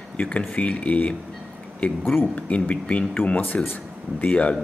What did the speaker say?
You can feel a groove in between two muscles. They are.